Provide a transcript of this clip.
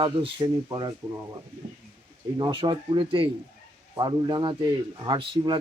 দ্বাদশ শ্রেণী পড়ার কোনো অভাব নেই। এই নসরতপুরেতেই, পারুলডাঙ্গাতে, হাটশিমলা।